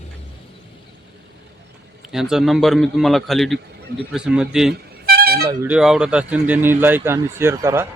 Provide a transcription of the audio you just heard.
यांचा नंबर मी तुम्हाला खाली डिस्क्रिप्शनमध्ये देईन. त्यांना व्हिडिओ आवडत असतील त्यांनी लाईक आणि शेअर करा.